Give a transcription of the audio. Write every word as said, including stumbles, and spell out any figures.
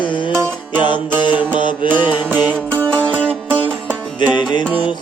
Yandırma beni. Derin.